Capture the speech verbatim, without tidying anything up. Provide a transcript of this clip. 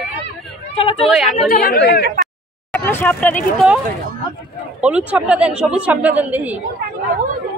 চলো চলো। আপনার সাপটা দেখি তো, হলুদ সাপটা দেন, সবুজ সাপটা দেন দেখি।